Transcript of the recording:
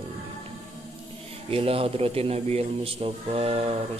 Ila hadratin Nabi al-Mustafa.